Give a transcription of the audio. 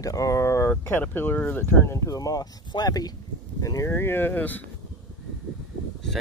Our caterpillar that turned into a moth, Flappy, and here he is.